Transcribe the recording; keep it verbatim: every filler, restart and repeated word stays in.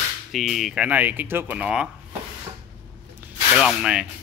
Thì cái này kích thước của nó, cái lòng này.